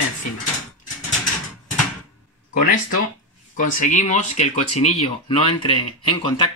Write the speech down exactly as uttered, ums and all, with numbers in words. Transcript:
Encima. Con esto conseguimos que el cochinillo no entre en contacto.